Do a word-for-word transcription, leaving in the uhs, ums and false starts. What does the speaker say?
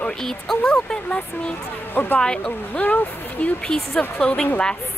Or eat a little bit less meat, or buy a little few pieces of clothing less.